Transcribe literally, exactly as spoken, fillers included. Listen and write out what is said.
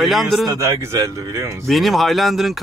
Highlander'ın daha güzeldi biliyor musun? Benim Highlander'ın.